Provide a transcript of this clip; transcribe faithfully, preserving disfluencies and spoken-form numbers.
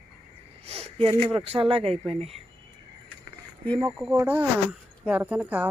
ఇవన్నీ వృక్షాల్లాగా అయిపోయినాయి. ఈ మొక్క కూడా ఎవరికైనా కావాలి.